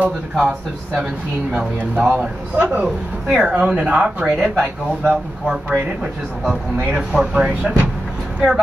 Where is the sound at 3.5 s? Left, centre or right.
Centre.